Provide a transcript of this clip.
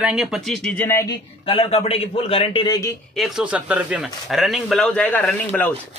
आएंगे, 25 डिजाइन आएगी, कलर कपड़े की फुल गारंटी रहेगी। 170 रुपये में रनिंग ब्लाउज आएगा, रनिंग ब्लाउज।